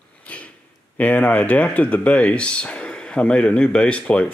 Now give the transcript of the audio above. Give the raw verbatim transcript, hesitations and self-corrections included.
And I adapted the base. I made a new base plate.